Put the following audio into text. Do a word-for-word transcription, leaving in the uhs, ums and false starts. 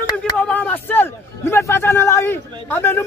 Nous qui va ramasser, nous mettons pas dans la rue. Ah ben nous.